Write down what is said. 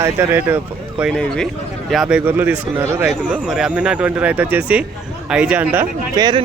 అయితే రేటు పోయినాయి ఇవి. 50 గొర్రెలు తీసుకున్నారు రైతులు. మరి అమ్మినటువంటి రైతు వచ్చేసి ఐజా అంట. పేరు?